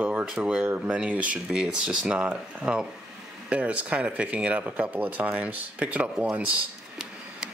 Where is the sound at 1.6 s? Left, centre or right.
Centre.